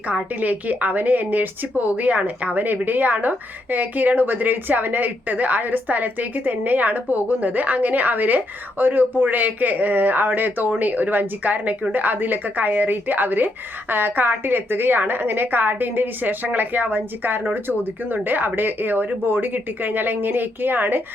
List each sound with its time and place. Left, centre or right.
0.1 s a woman's voice: right